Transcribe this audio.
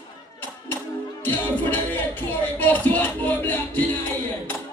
Yeah, for the red Corey, bust one more blank in here.